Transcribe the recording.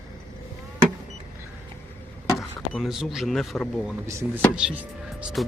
Так, понизу вже не фарбовано. 86, 100.